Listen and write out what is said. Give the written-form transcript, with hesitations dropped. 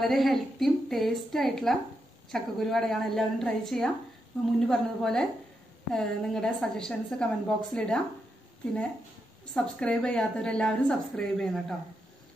വളരെ ഹെൽത്തിയും ടേസ്റ്റായിട്ടുള്ള ചക്കക്കുരു വടയാണ്. എല്ലാവരും ട്രൈ ചെയ്യുക. മുന്നേ പറഞ്ഞതുപോലെ നിങ്ങളുടെ സജഷൻസ് കമൻറ്റ് ബോക്സിലിടുക. പിന്നെ സബ്സ്ക്രൈബ് ചെയ്യാത്തവരെല്ലാവരും സബ്സ്ക്രൈബ് ചെയ്യണം കേട്ടോ.